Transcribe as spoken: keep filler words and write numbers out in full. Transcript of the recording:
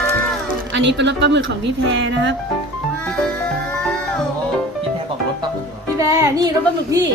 อันนี้เป็นรสปลาหมึกของพี่แพรนะครับ โอ้พี่แพรบอกรสปลาหมึกเหรอ พี่แพรนี่รสปลาหมึกพี่